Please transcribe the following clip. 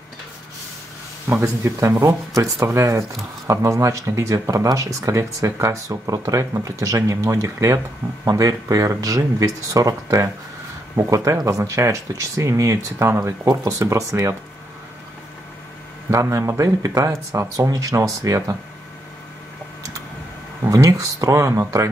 Магазин VIPTime.ru представляет однозначный лидер продаж из коллекции Casio ProTrek на протяжении многих лет, модель PRG 240T. Буква Т означает, что часы имеют титановый корпус и браслет. Данная модель питается от солнечного света. В них встроена тройная.